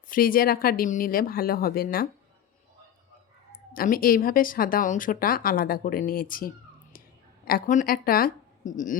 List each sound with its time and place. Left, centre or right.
0.1 s speech: left
3.8 s a woman's voice: left